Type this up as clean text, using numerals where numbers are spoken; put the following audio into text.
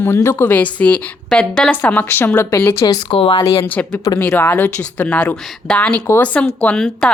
ముందుకు వేసి పెద్దల సమక్షంలో పెళ్లి చేసుకోవాలి అని చెప్పి ఇప్పుడు మీరు ఆలోచిస్తున్నారు. దానికోసం కొంత